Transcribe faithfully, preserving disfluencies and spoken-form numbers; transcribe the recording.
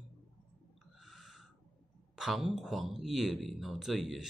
彷徨叶林哦，这也。